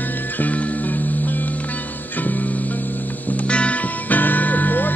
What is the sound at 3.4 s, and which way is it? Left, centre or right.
Music, left.